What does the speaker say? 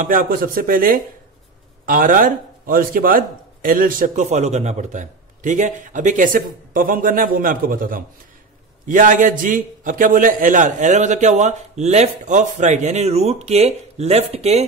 पे आपको सबसे पहले RR और उसके बाद LL step को फॉलो करना पड़ता है, ठीक है। अभी कैसे परफॉर्म करना है वो मैं आपको बताता हूं। यह आ गया जी, अब क्या बोला LR, LR मतलब क्या हुआ, left of right, यानी रूट के लेफ्ट के।